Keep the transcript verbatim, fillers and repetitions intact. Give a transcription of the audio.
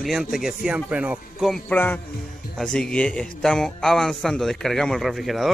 Cliente que siempre nos compra. Así que estamos avanzando, descargamos el refrigerador.